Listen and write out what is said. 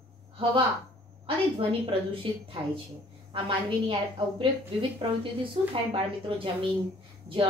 હવા અને ધ્વનિ પ્રદૂષિત થાય છે. આ માનવીની આ ઉપરોક્ત વિવિધ પ્રવૃત્તિઓથી શું થાય બાળમિત્રો? જમીન, જળ.